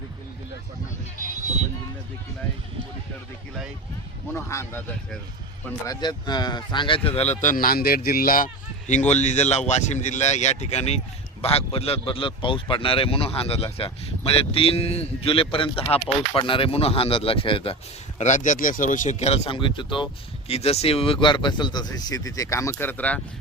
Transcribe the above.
देखील जिल्ह्यात पडणार आहे, परभणी जिल्ह्यात देखील आहे, हिंगोली शहर देखील आहे, म्हणून हा अंदाज असेल. पण राज्यात सांगायचं झालं तर नांदेड जिल्हा, हिंगोली जिल्हा, वाशिम जिल्हा या ठिकाणी भाग बदलत बदलत पाऊस पडणार आहे, म्हणून हा अंदाज लक्षात, म्हणजे 3 जुलैपर्यंत हा पाऊस पडणार आहे, म्हणून हा अंदाज लक्षात येतात. राज्यातल्या सर्व शेतकऱ्याला सांगू इच्छितो की जसे वेगवार बसेल तसे शेतीचे कामं करत राहा.